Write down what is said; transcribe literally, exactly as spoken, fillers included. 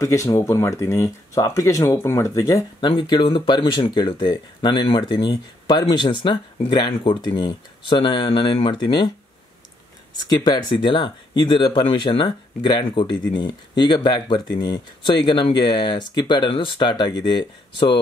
Application open ಮಾಡ್ತೀನಿ. So application open ಮಾಡ್ತಿಗೆ ನಮಗೆ ಕೆಲವೊಂದು ಪರ್ಮಿಷನ್ ಕೇಳುತ್ತೆ. ನಾನೇನು ಮಾಡ್ತೀನಿ, ಪರ್ಮಿಷನ್ಸ್ನ ಗ್ರ್ಯಾಂಟ್ ಕೊಡ್ತೀನಿ. ಸೊ ನಾನೇನು ಮಾಡ್ತೀನಿ, ಸ್ಕಿಪ್ ಆ್ಯಡ್ಸ್ ಇದೆಯಲ್ಲ ಇದರ ಪರ್ಮಿಷನ್ನ ಗ್ರ್ಯಾಂಟ್ ಕೊಟ್ಟಿದ್ದೀನಿ. ಈಗ ಬ್ಯಾಕ್ ಬರ್ತೀನಿ. ಸೊ ಈಗ ನಮಗೆ ಸ್ಕಿಪ್ ಆ್ಯಡ್ ಅನ್ನೋದು ಸ್ಟಾರ್ಟ್ ಆಗಿದೆ. ಸೊ.